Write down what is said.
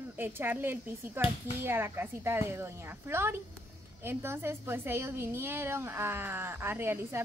Echarle el pisito aquí a la casita de doña Flori. Entonces pues ellos vinieron a realizar.